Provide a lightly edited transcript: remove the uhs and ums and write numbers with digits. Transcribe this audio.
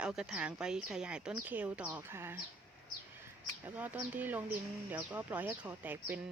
เอากระถางไปขยายต้นเคลต่อค่ะ แล้วก็ต้นที่ลงดินเดี๋ยวก็ปล่อยให้เขาแตกเป็น